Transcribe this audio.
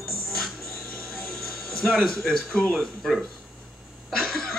It's not as cool as the Bruce.